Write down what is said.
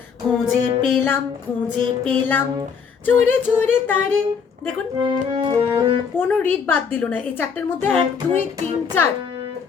খুঁজে পেলাম, খুঁজে পেলাম চোরে চোরে তারে। দেখুন, কোনো রিড বাদ দিল না। এই চারটের মধ্যে 1 2 3 4।